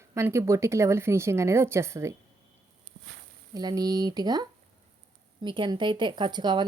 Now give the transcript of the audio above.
మనకి boutique level finishing అనేది వచ్చేస్తుంది. ఇలా నీట్గా మీకు ఎంతైతే ఖర్చు కావాలో.